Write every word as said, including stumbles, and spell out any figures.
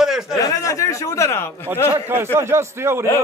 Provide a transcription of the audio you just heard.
Ja ne znam gdje više udaram. Pa čekaj, sam gdje si ti evo.